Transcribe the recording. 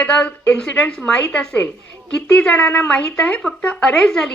Incidents माहीत असेल. किती जणांना माहीत आहे फक्त अरेस्ट झाली?